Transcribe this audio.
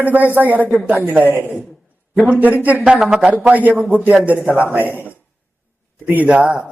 வயசா இறக்கி விட்டாங்களே. இப்படி தெரிஞ்சிருந்தா நம்ம கருப்பாகியவன் கூட்டியா இருக்கலாமே. புரியுதா?